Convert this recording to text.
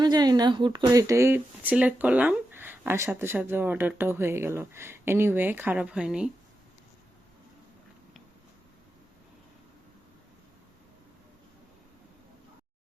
জানি না, হুট করে এটাই সিলেক্ট করলাম আর সাথে সাথে অর্ডারটাও হয়ে গেল। এনিওয়ে, খারাপ হয়নি।